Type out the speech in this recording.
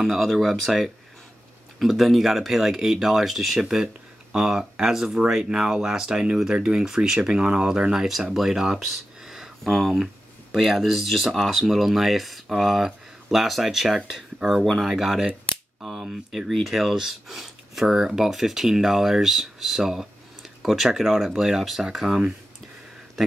On the other website, but then you got to pay like $8 to ship it. As of right now, last I knew, they're doing free shipping on all their knives at Blade Ops. But yeah, this is just an awesome little knife. Last I checked, or when I got it, it retails for about $15. So go check it out at bladeops.com.